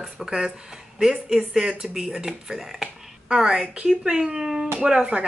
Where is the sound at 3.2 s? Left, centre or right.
Centre.